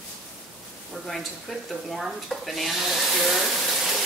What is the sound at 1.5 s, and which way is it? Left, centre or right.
Speech, centre.